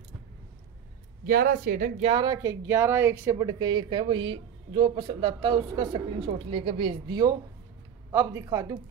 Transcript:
11 shade है, 11 के 11 एक से बढ़ के एक है भाई। जो पसंद आता है उसका स्क्रीनशॉट लेके भेज दियो। अब दिखा दूँ।